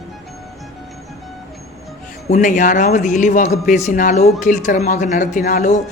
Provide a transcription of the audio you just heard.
உன்னை யாராவது இழிவாக பேசினாலோ, கீழ்த்தரமாக நடத்தினாலோ,